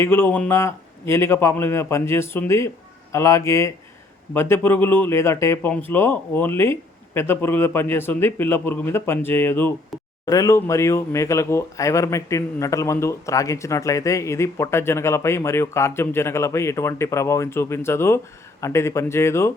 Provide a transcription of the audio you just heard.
పేగులో ఉన్న ఏలిక పాముల మీద పనిచేస్తుంది. అలాగే బద్దె పురుగులు లేదా టేప్ వామ్స్లో ఓన్లీ పెద్ద పురుగు మీద పనిచేస్తుంది, పిల్ల పురుగు మీద పనిచేయదు. గొర్రెలు మరియు మేకలకు ఐవర్మెక్టిన్ నటల మందు త్రాగించినట్లయితే ఇది పొట్ట జనకలపై మరియు కార్జం జనకలపై ఎటువంటి ప్రభావం చూపించదు, అంటే ఇది పనిచేయదు.